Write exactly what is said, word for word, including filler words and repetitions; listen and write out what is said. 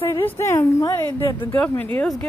Say this damn money that the government is giving.